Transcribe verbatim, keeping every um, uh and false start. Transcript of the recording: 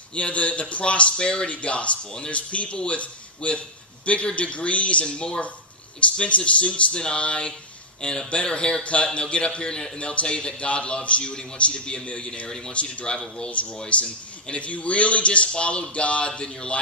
You know, the, the prosperity gospel. And there's people with, with bigger degrees and more expensive suits than I and a better haircut, and they'll get up here and, and they'll tell you that God loves you and He wants you to be a millionaire and He wants you to drive a Rolls Royce. And, and if you really just followed God, then your life